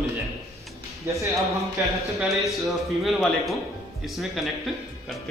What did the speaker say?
मिल जाएगा। जैसे अब हम सबसे पहले इस फीमेल वाले को इसमें कनेक्ट करते।